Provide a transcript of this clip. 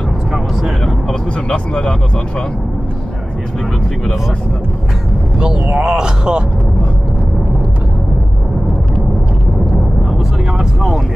Das Karussell, ne? Ja, aber es müssen wir im Nassen leider anders anfahren. Ja, hier Fliegen wir da raus. Da musst du dich aber trauen.